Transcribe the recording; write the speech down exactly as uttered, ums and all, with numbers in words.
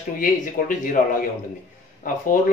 Two a is equal to zero అలాగే ఉంటుంది. ఆ ఫోర్లో.